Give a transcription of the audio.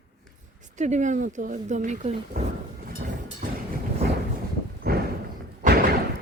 স্টেডিয়ামের মতো একদমই করে।